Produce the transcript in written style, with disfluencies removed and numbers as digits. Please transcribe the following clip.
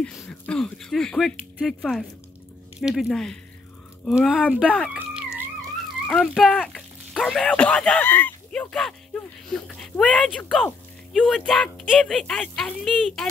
Oh, dude, quick, take 5. Maybe 9. All right, I'm back. I'm back. Come here, water. You got you. Where'd you go? You attack Evie and me.